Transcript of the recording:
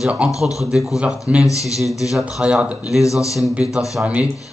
Entre autres découvertes, même si j'ai déjà tryhard les anciennes bêta fermées.